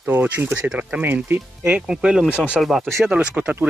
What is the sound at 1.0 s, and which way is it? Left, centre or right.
Speech, right.